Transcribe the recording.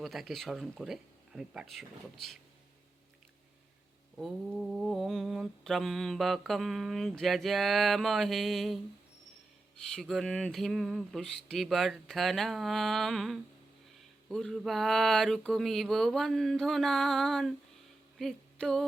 দেবতাকে স্মরণ করে আমি পাঠ শুরু করছি। ওং ত্র্যম্বকম যজামহে সুগন্ধিম পুষ্টিবর্ধনাম উর্বারুকমিব বন্ধনান।